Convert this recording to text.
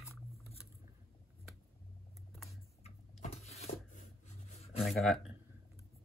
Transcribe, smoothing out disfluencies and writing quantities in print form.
And I got